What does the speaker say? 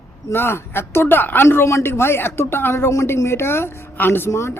না, এতটা আনরোমান্টিক ভাই, এতটা আনরোমান্টিক মেয়েটা, আনস্মার্ট।